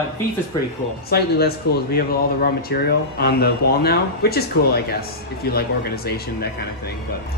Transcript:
But beef is pretty cool. Slightly less cool is we have all the raw material on the wall now, which is cool, I guess, if you like organization, that kind of thing. But